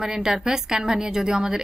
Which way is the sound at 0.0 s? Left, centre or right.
Centre.